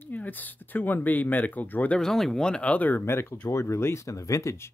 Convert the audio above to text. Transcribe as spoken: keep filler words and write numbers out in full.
You know, it's the two one B medical droid. There was only one other medical droid released in the vintage.